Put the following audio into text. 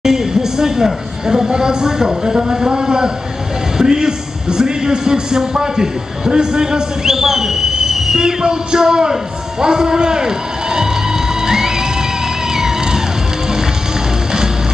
И действительно, этот мотоцикл, это награда, приз зрительских симпатий. Приз зрительских симпатий. People Choice! Поздравляю!